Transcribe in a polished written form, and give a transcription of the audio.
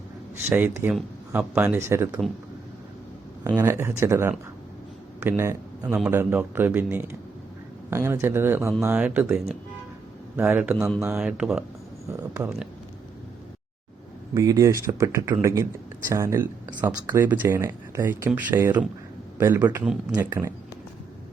ശൈത്യയും അപ്പാനി ശരത്തും അങ്ങനെ ചിലരാണ്. പിന്നെ നമ്മുടെ ഡോക്ടർ ബിന്നി, അങ്ങനെ ചിലർ നന്നായിട്ട് തേഞ്ഞു. ലാലേട്ടൻ നന്നായിട്ട് പറഞ്ഞു. വീഡിയോ ഇഷ്ടപ്പെട്ടിട്ടുണ്ടെങ്കിൽ ചാനൽ സബ്സ്ക്രൈബ് ചെയ്യണേ, ലൈക്കും ഷെയറും ബെൽ ബട്ടണും ഞെക്കണേ.